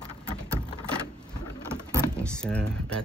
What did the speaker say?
It's bad.